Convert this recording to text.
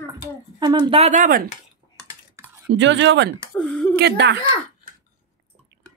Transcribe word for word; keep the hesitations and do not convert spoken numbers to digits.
आमाम दादा भन्, जो जो भन्, के दा।